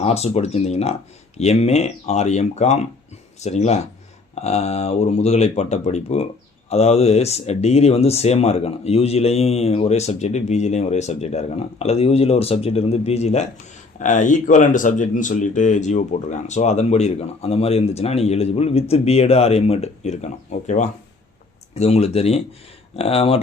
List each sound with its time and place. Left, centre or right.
0.0 s speech: left